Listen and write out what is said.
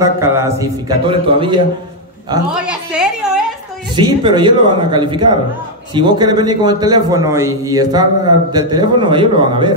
Clasificatoria todavía. ¿Ah? Oye, ¿en serio esto? Sí, pero ellos lo van a calificar. Si vos querés venir con el teléfono y estar del teléfono, ellos lo van a ver.